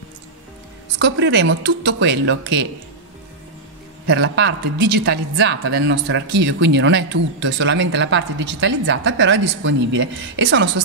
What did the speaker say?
Scopriremo tutto quello che per la parte digitalizzata del nostro archivio, quindi non è tutto, è solamente la parte digitalizzata, però è disponibile e sono